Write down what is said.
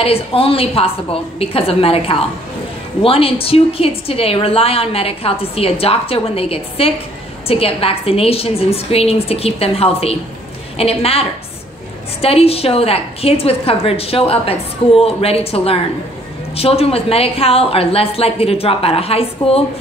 That is only possible because of Medi-Cal. 1 in 2 kids today rely on Medi-Cal to see a doctor when they get sick, to get vaccinations and screenings to keep them healthy. And it matters. Studies show that kids with coverage show up at school ready to learn. Children with Medi-Cal are less likely to drop out of high school.